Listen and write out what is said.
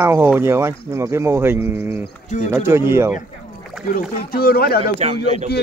Ao hồ nhiều anh, nhưng mà cái mô hình thì nó chưa nhiều. Chưa đầu tư, chưa nói là đầu tư như ông kia.